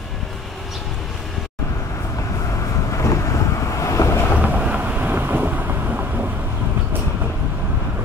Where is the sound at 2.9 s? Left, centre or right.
Left.